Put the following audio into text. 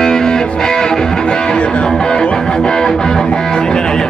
(no speech)